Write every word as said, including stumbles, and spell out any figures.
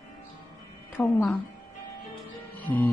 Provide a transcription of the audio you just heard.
痛吗？嗯。